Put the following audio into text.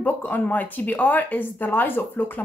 Book on my TBR is The Lies of Locke.